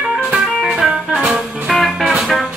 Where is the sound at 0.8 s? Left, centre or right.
Centre.